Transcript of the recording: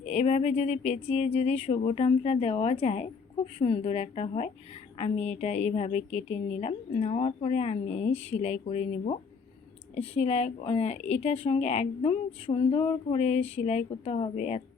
এভাবে যদি পেঁচিয়ে যদি বোতামটা দেওয়া যায় খুব সুন্দর একটা হয়। আমি এটা এভাবে কেটে নিলাম, নেওয়ার পরে আমি সেলাই করে নিব। সেলাই এটার সঙ্গে একদম সুন্দর করে সেলাই করতে হবে।